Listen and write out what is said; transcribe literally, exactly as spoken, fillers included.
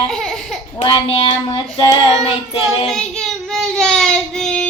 वाण्या मचा मैत्र.